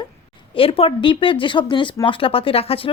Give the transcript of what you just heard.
এরপর ডিপের যেসব জিনিস মশলাপাতি রাখা ছিল।